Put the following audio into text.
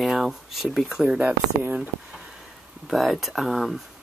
Now should be cleared up soon. But